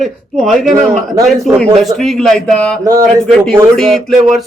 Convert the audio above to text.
तूं हय काय ना? ते तूं इंडस्ट्रीक लायता काय तुगे TOD इतले वर्स.